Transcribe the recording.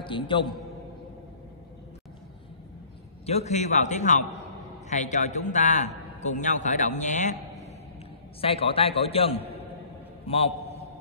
Triển chung. Trước khi vào tiết học, thầy trò chúng ta cùng nhau khởi động nhé. Xoay cổ tay cổ chân. 1.